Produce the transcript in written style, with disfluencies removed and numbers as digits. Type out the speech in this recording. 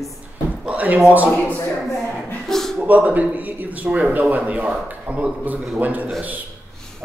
Well, and you also Kids turn bad. Well, but the story of Noah and the Ark. I wasn't going to go into this.